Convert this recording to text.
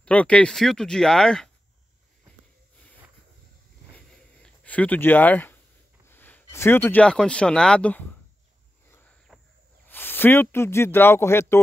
Troquei filtro de ar. Filtro de ar. Filtro de ar condicionado. Filtro de hidráulico corretor.